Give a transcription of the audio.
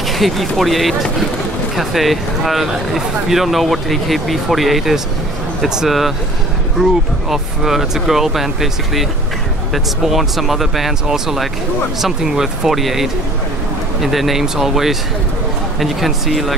AKB48 Cafe. If you don't know what AKB48 is, it's a group of, it's a girl band basically, that spawned some other bands also, like something with 48 in their names always. And you can see like